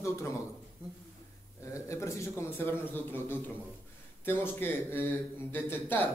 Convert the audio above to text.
De outro modo. É preciso concebernos de outro modo. Temos que detectar.